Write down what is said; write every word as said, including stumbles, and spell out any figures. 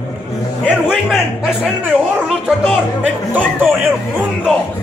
El Wingman es el mejor luchador en todo el mundo.